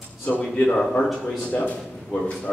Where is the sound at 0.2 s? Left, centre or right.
Left.